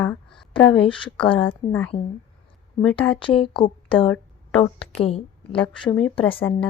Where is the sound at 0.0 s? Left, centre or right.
Centre.